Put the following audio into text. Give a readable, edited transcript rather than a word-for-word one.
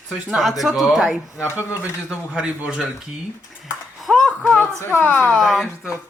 Coś No a co twardego. tutaj? Na pewno będzie znowu Haribo żelki. Ho, ho, Bo coś mi się wydaje, że to.